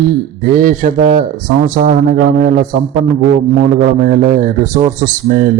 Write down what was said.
ದೇಶದ ಸಂಸಾಧನಗಳ ಮೇಲೆ, ಸಂಪನ್ಮೂಲಗಳ ಮೇಲೆ, ರಿಸೋರ್ಸಸ್ ಮೇಲೆ.